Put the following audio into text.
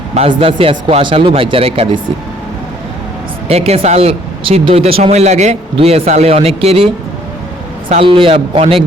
বাজদাসি আর squash আলু ভাইজা রেখা দিছি। একে চাল সিদ্ধ হইতে সময় লাগে, দুইয়ে চালে অনেক কেরি, চাল লইয়া অনেক।